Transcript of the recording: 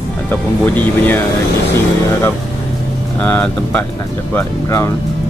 Ataupun body punya casing punya tempat nak buat ground.